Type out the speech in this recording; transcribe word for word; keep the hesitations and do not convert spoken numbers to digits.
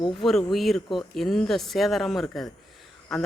ஒவ்வொரு உயிருக்கோ எந்த சேதாரமும் இருக்காது. அந்த.